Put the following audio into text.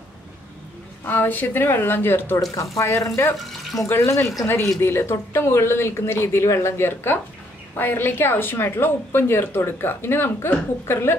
ആവശ്യത്തിന് വെള്ളം ചേർത്ത് കൊടുക്കാം. പയറിന്റെ മുകളിൽ നിൽക്കുന്ന രീതിയിൽ, തൊട്ട് മുകളിൽ നിൽക്കുന്ന രീതിയിൽ വെള്ളം ചേർക്കുക. പയറിലേക്ക് ആവശ്യമായിട്ടുള്ള ഉപ്പും ചേർത്ത് കൊടുക്കുക. ഇനി നമുക്ക് കുക്കറിൽ